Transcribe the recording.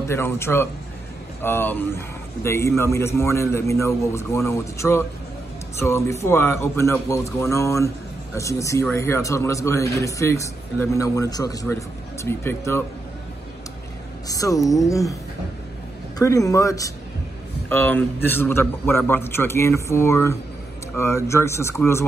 Update on the truck. They emailed me this morning, let me know what was going on with the truck. So before I open up what was going on, as you can see right here, I told them let's go ahead and get it fixed and let me know when the truck is ready to be picked up. So pretty much, this is what I brought the truck in for. Jerks and squeals.